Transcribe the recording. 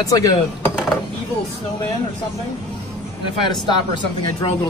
That's like a evil snowman or something. And if I had a stopper or something, I'd draw a little